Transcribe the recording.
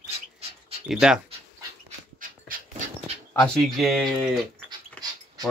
Y tal. Así que...